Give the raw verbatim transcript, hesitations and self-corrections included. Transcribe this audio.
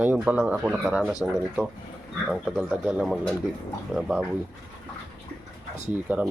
Ngayon pa lang ako nakaranas ng ganito. Ang tagal-tagal na maglandi mga baboy. Kasi karamihan.